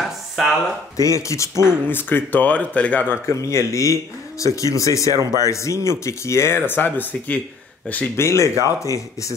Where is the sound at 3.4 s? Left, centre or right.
Left.